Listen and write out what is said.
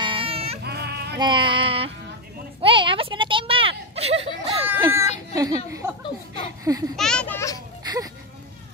Dadah. Weh, awas kena tembak. Dadah.